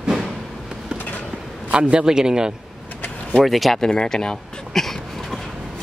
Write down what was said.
I'm definitely getting a worthy Captain America now.